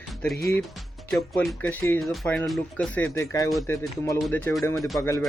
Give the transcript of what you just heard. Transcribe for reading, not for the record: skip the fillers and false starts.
तर ही चप्पल कशी, हिचं फायनल लुक कसं येते, काय होते, ते तुम्हाला उद्याच्या व्हिडिओमध्ये बघायला.